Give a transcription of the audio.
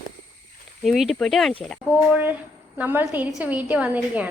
ഇനി വീട്ടിൽ പോയിട്ട് കാണിച്ചു തരാം. അപ്പോൾ നമ്മൾ തിരിച്ച് വീട്ടിൽ വന്നിരിക്കുകയാണ്.